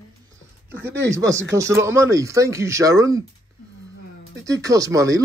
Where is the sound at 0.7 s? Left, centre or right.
Centre.